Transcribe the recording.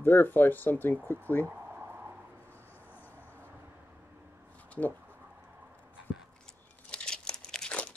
Verify something quickly. No.